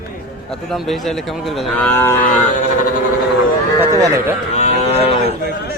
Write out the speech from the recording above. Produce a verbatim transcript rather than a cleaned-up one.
এত দাম বেশি চাইলে কেমন করে বেচা? কত বলে এটা?